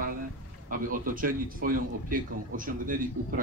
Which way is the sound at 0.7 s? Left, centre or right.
Right.